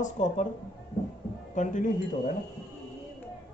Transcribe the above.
Copper continue heat हो रहा है ना।